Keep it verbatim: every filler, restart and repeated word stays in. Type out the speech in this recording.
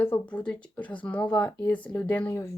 Будуть розмова із людиною.